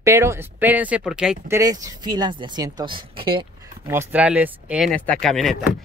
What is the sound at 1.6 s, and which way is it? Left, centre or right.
Speech, centre.